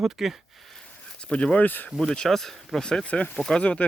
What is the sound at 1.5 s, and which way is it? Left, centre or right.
Speech, left.